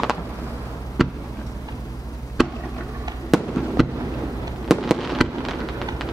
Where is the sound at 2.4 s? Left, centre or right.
Centre.